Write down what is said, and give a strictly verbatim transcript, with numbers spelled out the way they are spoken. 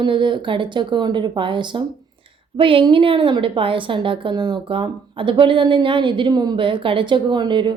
പോകുന്നത് കടച്ചക്ക കൊണ്ടൊരു പായസം. അപ്പോൾ എങ്ങനെയാണ് നമ്മുടെ പായസം ഉണ്ടാക്കുന്നത് നോക്കാം. അതുപോലെ തന്നെ ഞാൻ ഇതിനു മുമ്പ് കടച്ചക്ക കൊണ്ടൊരു.